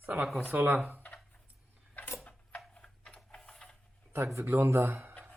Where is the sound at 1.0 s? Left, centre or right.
Left.